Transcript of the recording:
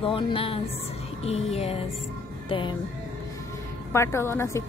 Donas y 4 donas y